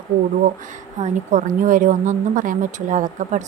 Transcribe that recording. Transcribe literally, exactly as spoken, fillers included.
കൂടുമോ ഇനി കുറഞ്ഞു വരുമോ എന്നൊന്നും പറയാൻ പറ്റില്ല. അതൊക്കെ.